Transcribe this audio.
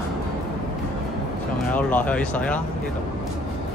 仲有落去水啦呢度。